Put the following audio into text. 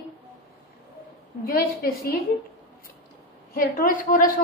जो species heterosporous.